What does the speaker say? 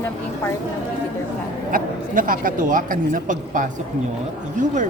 Na maging part ng Beautederm platform. At nakakatuwa kanina pagpasok nyo, you were